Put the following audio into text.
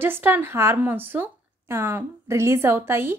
Progesterone hormones release అవుతాయి.